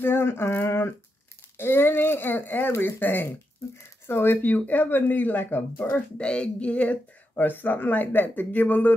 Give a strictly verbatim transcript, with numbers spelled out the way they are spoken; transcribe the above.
Them on any and everything. So if you ever need like a birthday gift or something like that to give a little